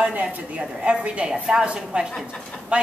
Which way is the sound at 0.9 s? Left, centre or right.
Centre.